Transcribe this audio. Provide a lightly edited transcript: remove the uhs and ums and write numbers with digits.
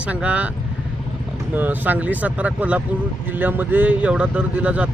सांगा, सांगली, सातारा, कोल्हापूर जिल्ह्यामध्ये एवढा दर दिला जातो.